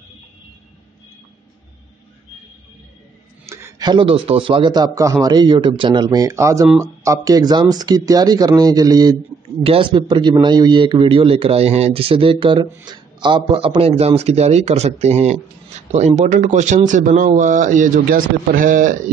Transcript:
Hello दोस्तों, स्वागत है आपका हमारे यूट्यूब चैनल में। आज हम आपके एग्ज़ाम्स की तैयारी करने के लिए गैस पेपर की बनाई हुई एक वीडियो लेकर आए हैं, जिसे देखकर आप अपने एग्ज़ाम्स की तैयारी कर सकते हैं। तो इम्पोर्टेंट क्वेश्चन से बना हुआ ये जो गैस पेपर है,